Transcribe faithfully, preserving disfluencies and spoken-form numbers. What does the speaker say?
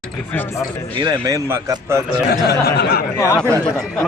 ఈయన మెయిన్ మా కర్త.